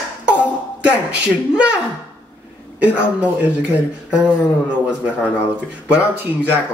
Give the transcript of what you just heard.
All that should matter. And I'm no educator. I don't know what's behind all of it. But I'm Team Zach.